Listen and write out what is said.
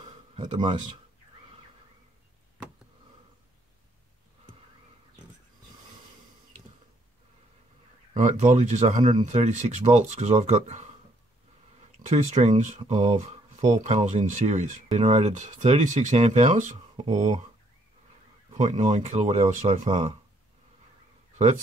at the most. Right, voltage is 136 volts because I've got two strings of four panels in series. Generated 36 amp hours or 0.9 kilowatt hours so far. So that's